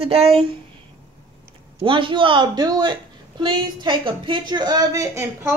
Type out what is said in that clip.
Today, once you all do it, please take a picture of it and post.